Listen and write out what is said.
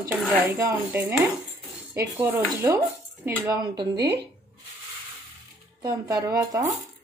కొంచెం డ్రైగా ఉంటేనే ఎక్కువ రోజులు నిల్వ ఉంటుంది. దాని తర్వాత.